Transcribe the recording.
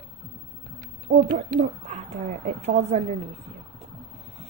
Oh, no, ah, darn it. It falls underneath you.